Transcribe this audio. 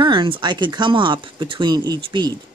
Turns I could come up between each bead.